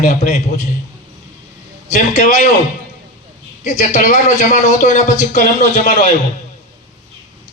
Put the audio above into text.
આપણે આપ્યો છે. જેમ કહેવાયું કે જે તલવારનો જમાનો હતો એના પછી કલમનો જમાનો આવ્યો.